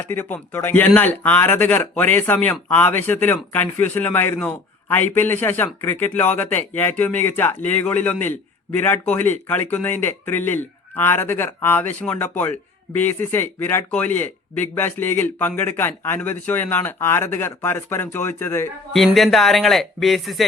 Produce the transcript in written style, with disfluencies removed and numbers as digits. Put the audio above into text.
കാത്തിരിപ്പും തുടങ്ങി. എന്നാൽ ആരാധകർ ഒരേ സമയം ആവേശത്തിലും കൺഫ്യൂഷനിലുമായിരുന്നു. IPLന് ശേഷം ക്രിക്കറ്റ് ലോകത്തെ ഏറ്റവും മികച്ച ലീഗുകളിലൊന്നിൽ വിരാട് കോഹ്ലി കളിക്കുന്നതിന്റെ ത്രില്ലിൽ ആരാധകർ ആവേശം കൊണ്ടപ്പോൾ BCCI Virat കോഹ്ലിയെ ബിഗ് ബാഷ് ലീഗിൽ പങ്കെടുക്കാൻ അനുവദിച്ചോ എന്നാണ് ആരാധകർ പരസ്പരം ചോദിച്ചത്. ഇന്ത്യൻ താരങ്ങളെ BCCI.